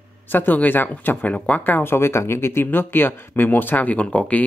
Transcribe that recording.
Sát thương gây ra cũng chẳng phải là quá cao so với cả những cái team nước kia. 11 sao thì còn có cái.